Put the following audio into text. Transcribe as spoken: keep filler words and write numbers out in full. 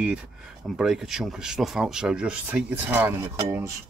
And break a chunk of stuff out, so just take your time in the corners.